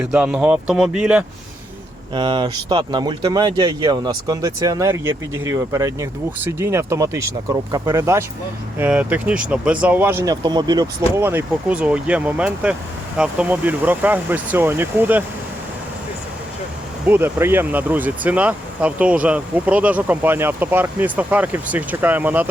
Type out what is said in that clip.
Даного автомобіля. Штатна мультимедіа, є у нас кондиціонер, є підігріви передніх двох сидінь, автоматична коробка передач. Технічно без зауважень, автомобіль обслугований, по кузову є моменти. Автомобіль в роках, без цього нікуди. Буде приємна, друзі, ціна. Авто вже у продажу, компанія «Автопарк», місто Харків. Всіх чекаємо на